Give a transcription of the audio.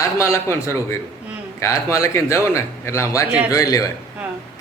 હાથમાં લખવાનું શરૂ કર્યું કે હાથમાં લખીને જાઉં ને એટલે આમ વાંચીને જોઈ લેવાય. હા.